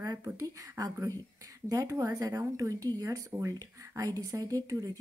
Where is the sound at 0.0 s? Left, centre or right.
Right.